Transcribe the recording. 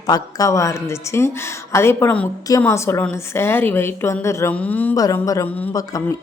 பக்காவாக இருந்துச்சு. அதே போல் முக்கியமாக சொல்லணும், சேரீ வெயிட் வந்து ரொம்ப ரொம்ப ரொம்ப கம்மி.